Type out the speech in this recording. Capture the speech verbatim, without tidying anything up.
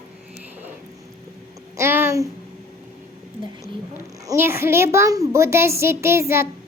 Е, Не хлібом. Не хлібом буде жити за.